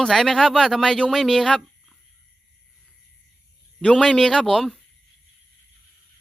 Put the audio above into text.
งสัยไหมครับว่าทำไมยุงไม่มีครับ ยุงไม่มีครับผม